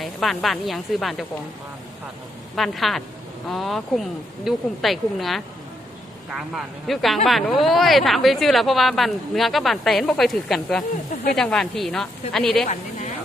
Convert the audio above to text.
บ้านอีหยังซื้อบ้านเจ้าของ บ้านธาตุครับ บ้านธาตุอ๋อคุ้มอยู่คุ้มใต้คุ้มเหนือ กลางบ้านเลยครับ อยู่กลางบ้านโอ้ยถามไปชื่อแล้วเพราะว่าบ้านเหนือกับบ้านใต้มันบ่ค่อยถือกันตัวคือจังบ้านพี่เนาะอันนี้เด้ ฝันด้วยนะ